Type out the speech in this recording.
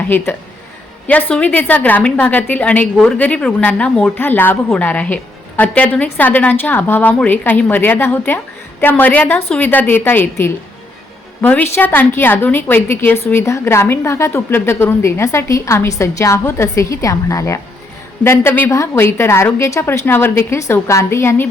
आहेत. या सुविधेचा ग्रामीण भागातील अनेक गोरगरीब रुग्णांना मोठा लाभ होणार आहे. अत्याधुनिक साधनांच्या अभावामुळे काही मर्यादा होत्या, त्या मर्यादा सुविधा देता येतील. भविष्यात आणखी आधुनिक वैद्यकीय सुविधा ग्रामीण भागात उपलब्ध करून देण्यासाठी आम्ही सज्ज आहोत, असेही त्या म्हणाल्या. दंत विभाग व इतर आरोग्याच्या प्रश्नावर देखील सौ कांदे यांनी.